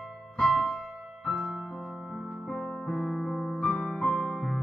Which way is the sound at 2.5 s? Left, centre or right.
Centre.